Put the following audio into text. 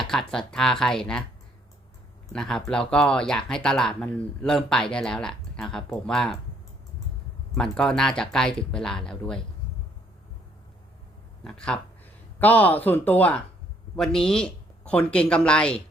ขัดศรัทธาใครนะครับ เราก็อยากให้ตลาดมันเริ่มไปได้แล้วแหละนะครับ ผมว่า มันก็น่าจะใกล้ถึงเวลาแล้วด้วย นะครับ ก็ส่วนตัว วันนี้คนเก็งกำไร